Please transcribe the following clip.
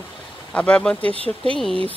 A Brabantextil tem isso.